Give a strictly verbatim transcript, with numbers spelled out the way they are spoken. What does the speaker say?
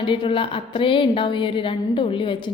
വേണ്ടിയിട്ടുള്ള അത്രേ ഉണ്ടാവും ഈ ഒരു രണ്ട് ഉള്ളി വെച്ച്.